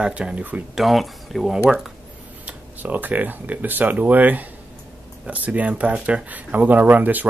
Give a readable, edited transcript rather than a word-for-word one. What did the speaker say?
And if we don't, it won't work. So okay, get this out the way. That's Cydia Impactor, and we're gonna run this